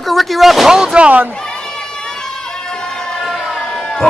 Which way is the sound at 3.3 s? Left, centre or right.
Centre.